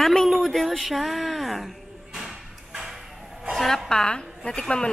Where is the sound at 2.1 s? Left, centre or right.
Centre.